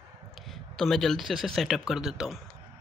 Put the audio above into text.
तो मैं जल्दी से इसे सेटअप कर देता हूँ।